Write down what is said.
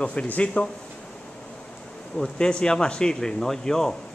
Lo felicito. Usted se llama Shirley, no yo.